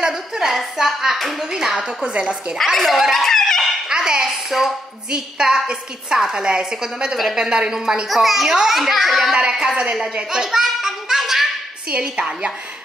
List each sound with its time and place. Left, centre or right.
0.0 s a woman's voice: centre
2.5 s speech: centre
3.9 s a woman's voice: centre
8.1 s a child's voice: centre
9.5 s a woman's voice: centre
10.1 s a sound: centre
11.9 s a woman's voice: centre